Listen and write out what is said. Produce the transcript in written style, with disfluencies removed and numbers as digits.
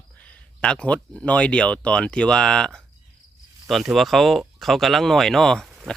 ตักหดน้อยเดียวตอนที่ว่าเขากำลังน้อยเนาะนะ